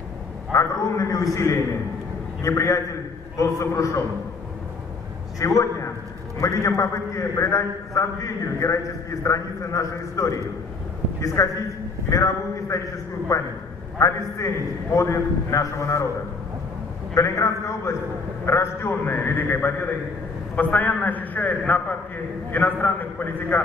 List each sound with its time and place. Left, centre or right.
0.5 s a man's voice: left
5.4 s a man's voice: left
17.1 s a man's voice: left